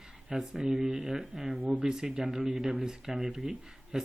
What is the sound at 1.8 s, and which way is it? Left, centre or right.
Speech, centre.